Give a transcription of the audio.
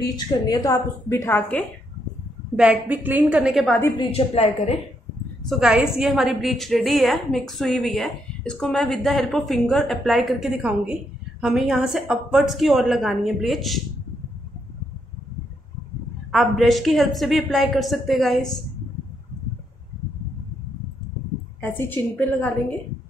Bleach करनी है तो आप बिठा के बैक भी क्लीन करने के बाद ही ब्लीच अप्लाई करें। सो गाइस, ये हमारी ब्लीच रेडी है, मिक्स हुई हुई है। इसको मैं with the help of finger apply करके दिखाऊंगी। हमें यहाँ से अपवर्ड्स की ओर लगानी है ब्लीच। आप ब्रश की हेल्प से भी अप्लाई कर सकते हैं गाइस। ऐसी चिन पे लगा लेंगे।